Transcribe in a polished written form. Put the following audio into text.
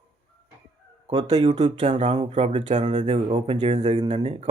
కొత్త YouTube channel Ramu property channel అనేది open చేయడం జరిగిందండి.